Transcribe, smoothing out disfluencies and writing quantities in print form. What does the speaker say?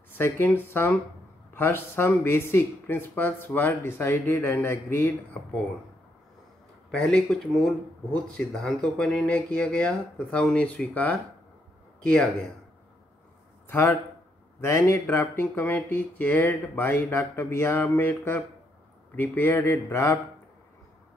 Second, first, some basic principles were decided and agreed upon. पहले कुछ मूलभूत सिद्धांतों पर निर्णय किया गया तथा उन्हें स्वीकार किया गया। Third, then a drafting committee chaired by Doctor B R Ambedkar prepared a draft.